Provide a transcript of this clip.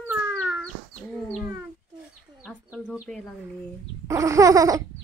ओ, आजकाल झोप यायला लागली.